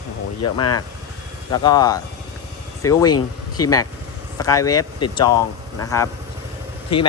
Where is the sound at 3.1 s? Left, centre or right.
Left.